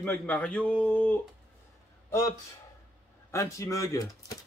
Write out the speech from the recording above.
Mug Mario. Hop, un petit mug.